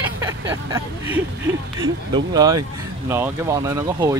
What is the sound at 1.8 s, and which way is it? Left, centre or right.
Speech, centre.